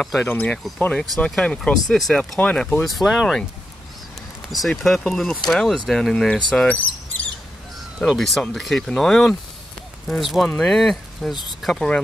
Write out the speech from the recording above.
Update on the aquaponics, and I came across this. Our pineapple is flowering. You see purple little flowers down in there, so that'll be something to keep an eye on. There's one there, there's a couple around.